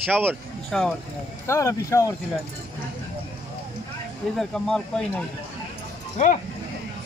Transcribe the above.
पेशावर। पेशावर से आए, सारा पेशावर से लाए, इधर का माल कोई नहीं है।